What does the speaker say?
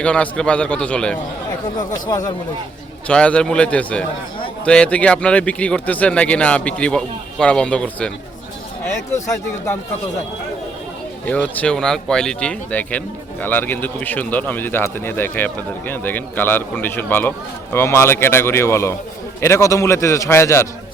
এখন আজকের বাজার কত চলে? এখন 6000 মূল্য। 6000 মূলাইতেছে। তো এতে কি আপনারা বিক্রি করতেছেন নাকি না বিক্রি করা বন্ধ করছেন? একটু সাইজ দাম কত যায়? এ হচ্ছে ওনার কোয়ালিটি, দেখেন কালার কিন্তু খুবই সুন্দর। আমি যদি হাতে নিয়ে দেখাই আপনাদেরকে, দেখেন কালার কন্ডিশন ভালো এবং মালের ক্যাটাগরিও ভালো। এটা কত মূলাইতেছে? 6000।